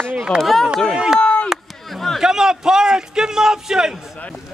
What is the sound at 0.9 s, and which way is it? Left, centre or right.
Speech, centre.